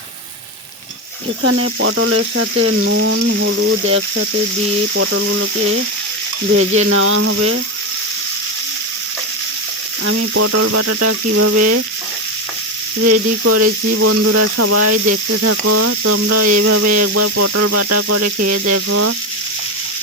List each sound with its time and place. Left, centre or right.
1.4 s speech: right
10.1 s speech: right
13.0 s speech: right